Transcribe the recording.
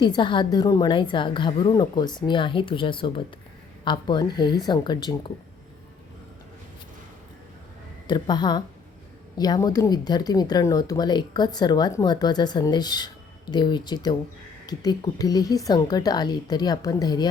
तिचा हात धरून म्हणायचा, घाबरू नकोस, मी आहे तुझ्यासोबत, आपण हेही संकट जिंकू. तर पहा, यामधून विद्यार्थी मित्रांनो, तुम्हाला एकच सर्वात महत्त्वाचा संदेश देऊ इच्छितो की ते कुठलीही संकट आली तरी आपण धैर्य.